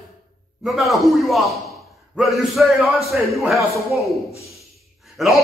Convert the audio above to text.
No matter who you are, whether you saved or unsaved, you're going to have some woes. And all